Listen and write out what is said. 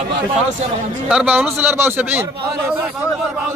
4.5 ل 74.